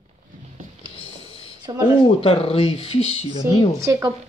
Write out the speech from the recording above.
Está re difícil, amigo.